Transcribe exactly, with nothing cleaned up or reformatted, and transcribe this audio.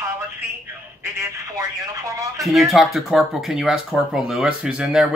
Policy. It is for uniform officers. Can you talk to Corporal? Can you ask Corporal Lewis, who's in there?